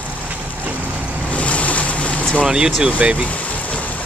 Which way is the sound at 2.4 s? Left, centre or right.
Centre.